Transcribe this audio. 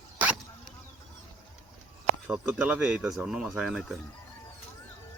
সব তো তেলাপিয়া আইতাছে, অন্য মাছ আয় নাই তো।